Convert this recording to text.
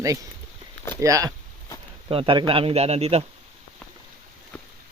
Ay. Yeah. Ito ang tarik na aming daanan dito.